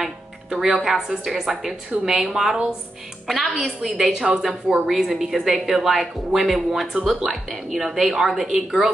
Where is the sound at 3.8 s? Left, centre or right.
Centre.